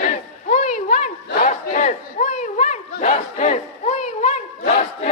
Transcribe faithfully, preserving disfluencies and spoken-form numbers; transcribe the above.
We want justice. We want justice. We want justice.